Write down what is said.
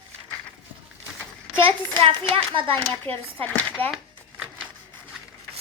Kağıt israfı yapmadan yapıyoruz tabii ki de.